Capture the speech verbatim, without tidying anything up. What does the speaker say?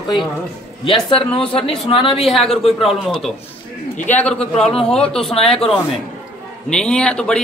कोई yes sir, no sir नहीं, सुनाना भी है अगर कोई प्रॉब्लम हो तो, ठीक है। अगर कोई प्रॉब्लम हो तो सुनाया करो हमें, नहीं है तो बड़ी।